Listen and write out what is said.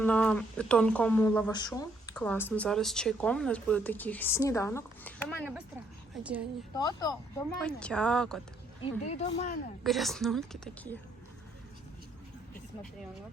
На тонкому лавашу. Класно. Зараз з чайком у нас буде такий сніданок. До мене, быстро. А де вони? Тото, до мене. Вот так от. Іди до мене. Грязнульки такі. Смотри, он.